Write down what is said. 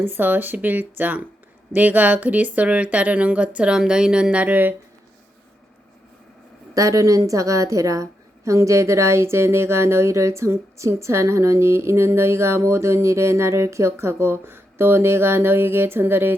서 11장. 내가 그리스도를 따르는 것처럼 너희는 나를 따르는 자가 되라. 형제들아, 이제 내가 너희를 칭찬하노니 이는 너희가 모든 일에 나를 기억하고 또 내가 너희에게 전달해.